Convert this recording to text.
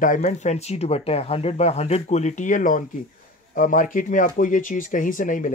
Diamond fancy दुपट्टा है, 100 bye 100 quality है lawn की। मार्केट में आपको ये चीज़ कहीं से नहीं मिलेगी।